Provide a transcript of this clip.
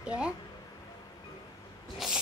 Yeah.